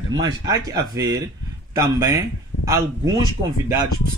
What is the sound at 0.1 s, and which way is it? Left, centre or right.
Speech, centre.